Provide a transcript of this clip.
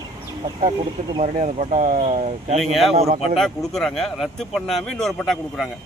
பட்டா கொடுத்துட்டு மறுபடியும் அந்த பட்டா இல்லைங்க, ஒரு பட்டா கொடுக்குறாங்க, ரத்து பண்ணாமல் இன்னொரு பட்டா கொடுக்குறாங்க.